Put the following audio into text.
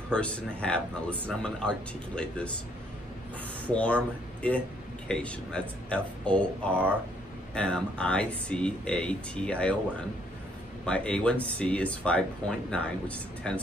Person have, now listen, I'm going to articulate this, formication. That's formication. My A1C is 5.9, which is a 10